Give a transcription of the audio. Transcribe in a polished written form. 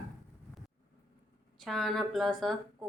छान आपला असा.